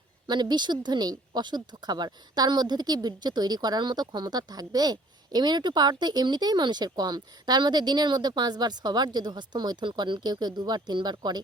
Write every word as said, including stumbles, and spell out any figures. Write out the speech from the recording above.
মানে বিশুদ্ধ নেই, অশুদ্ধ খাবার, তার মধ্যে থেকে বীর্য তৈরি করার মতো ক্ষমতা থাকবে? ইমিউনিটি পাওয়ার তো এমনিতেই মানুষের কম, তার মধ্যে দিনের মধ্যে পাঁচবার ছবার যদি হস্তমৈথুন করেন, কেউ কেউ দুবার তিনবার করে।